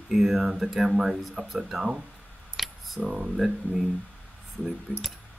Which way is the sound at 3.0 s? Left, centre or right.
Centre.